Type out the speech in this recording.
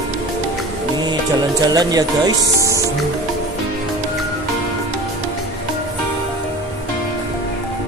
Ini jalan-jalan ya guys.